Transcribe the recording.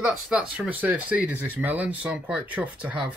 That's from a safe seed, is this melon, so I'm quite chuffed to have.